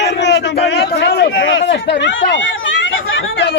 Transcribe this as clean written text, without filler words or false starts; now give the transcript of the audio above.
İptal olsun arkadaşlar, iptal. İptal.